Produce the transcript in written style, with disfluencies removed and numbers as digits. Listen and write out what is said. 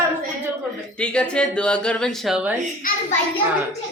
ঠিক আছে, দোয়া করবেন সবাই। আর ভাইয়া।